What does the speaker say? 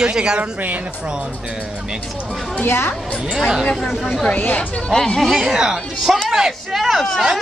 Ellos llegaron. Friend from the Mexico. Yeah? Yeah. I need a friend from Korea. Oh yeah! Perfect! Shut up!